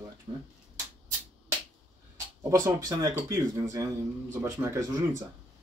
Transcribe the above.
Zobaczmy. Oba są opisane jako pils, więc zobaczmy, jaka jest różnica.